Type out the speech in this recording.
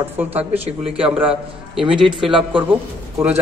Shortfall থাকবে, সেগুলিকে আমরা immediate fill up করব। কোনো।